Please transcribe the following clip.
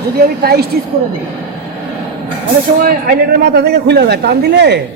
যদি আমি টাই স্টিচ করে দিই, অনেক সময় আইলেটের মাথা থেকে খুলে যায়, টান দিলে।